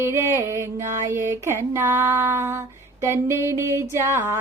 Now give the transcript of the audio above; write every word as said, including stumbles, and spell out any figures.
တဲ့ငါရဲ့ခန္ဓာတနေ့နေ့ကြ။